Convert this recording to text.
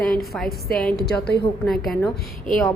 Saint, 5 Saint যতই হোক না কেন, এই।